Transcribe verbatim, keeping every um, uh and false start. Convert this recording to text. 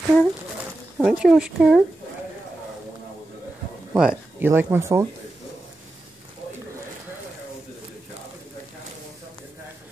Hi, Joshka. What? You like my phone?